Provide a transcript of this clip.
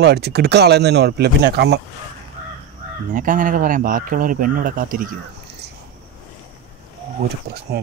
അടിച്ച് കിടുക്ക കളയുന്നതിന് കുഴപ്പമില്ല. പിന്നെ കണ്ണം. നിനക്കങ്ങനെയൊക്കെ പറയാം, ബാക്കിയുള്ളവർ പെണ്ണിവിടെ കാത്തിരിക്കുമോ? ഒരു പ്രശ്നമില്ല.